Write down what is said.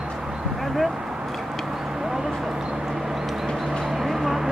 Efendim? Yaralısın. Neyin var?